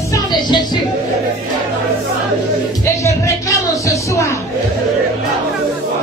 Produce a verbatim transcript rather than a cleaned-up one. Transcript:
Sang de Jésus. Et je réclame ce soir.